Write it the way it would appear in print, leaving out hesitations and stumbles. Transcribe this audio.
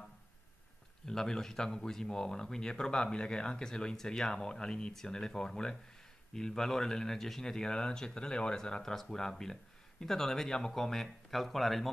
la velocità con cui si muovono, quindi è probabile che anche se lo inseriamo all'inizio nelle formule, il valore dell'energia cinetica della lancetta delle ore sarà trascurabile. Intanto noi vediamo come calcolare il momento.